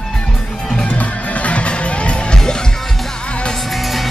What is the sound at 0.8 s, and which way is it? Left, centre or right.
Music, left.